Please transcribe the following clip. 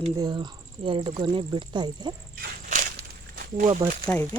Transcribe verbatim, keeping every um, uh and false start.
ಒಂದು ಎರಡು ಗೊನೆ ಬಿಡ್ತಾ ಇದೆ, ಹೂವು ಬರ್ತಾ ಇದೆ.